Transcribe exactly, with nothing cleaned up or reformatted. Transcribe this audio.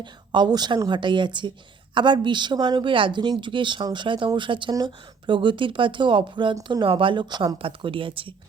অবসান ঘটাইয়াছে। আবার বিশ্বমানবের আধুনিক যুগের সংশয় তমসাচ্ছন্ন প্রগতির পথেও অফুরন্ত নবালোক সম্পাত করিয়াছে।